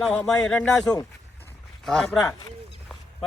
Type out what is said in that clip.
અમારે એરંડા શું આપણા.